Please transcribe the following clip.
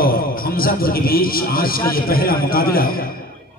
और हमजापुर के बीच आज का ये पहला मुकाबला।